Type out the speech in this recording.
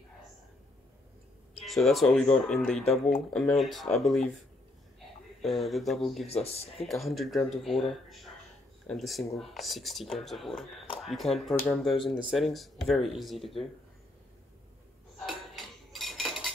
So that's what we got in the double amount. I believe the double gives us, I think, 100 grams of water, and the single 60 grams of water. You can program those in the settings, very easy to do.